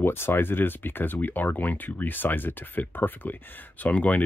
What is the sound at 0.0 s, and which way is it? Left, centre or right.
Speech, left.